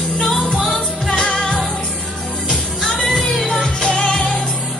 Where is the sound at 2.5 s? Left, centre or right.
Centre.